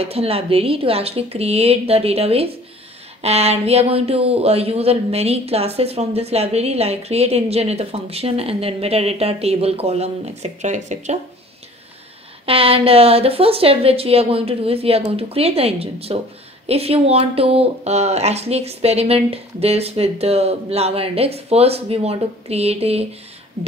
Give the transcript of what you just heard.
Python library to actually create the database, and we are going to use many classes from this library like create engine with a function and then metadata, table, column, etc., etc. And the first step which we are going to do is we are going to create the engine. So if you want to actually experiment this with the LlamaIndex, first we want to create a